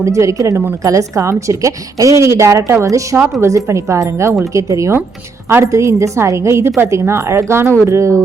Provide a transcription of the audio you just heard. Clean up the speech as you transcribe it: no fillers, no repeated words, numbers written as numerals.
முடிஞ்ச வரைக்கும் 2-3 கலர்ஸ் காமிச்சிருக்கேன். எனவே நீங்கள் டேரெக்டாக வந்து ஷாப்பை விசிட் பண்ணி பாருங்கள், உங்களுக்கே தெரியும். அடுத்தது இந்த சாரீங்க. இது பார்த்தீங்கன்னா அழகான ஒரு